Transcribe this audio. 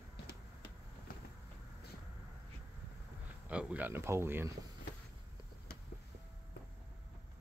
Oh, we got Napoleon.